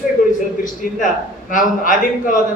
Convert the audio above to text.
ಗೊಳಿಸುವ ದೃಷ್ಟಿಯಿಂದ ನಾವೊಂದು ಆಧುನಿಕವಾದ.